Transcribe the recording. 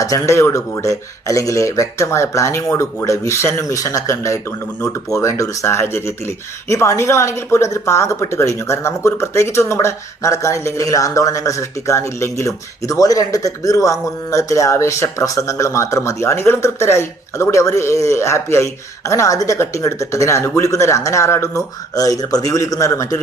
അജണ്ടയോടുകൂടെ അല്ലെങ്കിൽ വ്യക്തമായ പ്ലാനിങ്ങോട് കൂടെ വിഷനും മിഷനൊക്കെ ഉണ്ടായിട്ടുകൊണ്ട് മുന്നോട്ട് പോവേണ്ട ഒരു സാഹചര്യത്തിൽ ഇനിയിപ്പോൾ അണികളാണെങ്കിൽ പോലും അതിൽ പാകപ്പെട്ട് കഴിഞ്ഞു. കാരണം നമുക്കൊരു പ്രത്യേകിച്ചൊന്നും ഇവിടെ നടക്കാനില്ലെങ്കിൽ, ആന്തോളനങ്ങൾ സൃഷ്ടിക്കാനില്ലെങ്കിലും ഇതുപോലെ രണ്ട് തക്ബീർ വാങ്ങുന്നതിലെ ആവേശ പ്രസംഗങ്ങൾ മാത്രം മതി. അണികളും തൃപ്തരായി, അതുകൂടി അവർ ഹാപ്പിയായി. അങ്ങനെ അതിന്റെ കട്ടിങ് എടുത്തിട്ട് ഇതിനെ അനുകൂലിക്കുന്നവർ അങ്ങനെ ആറാടുന്നു, ഇതിനെ പ്രതികൂലിക്കുന്നവർ മറ്റൊരു.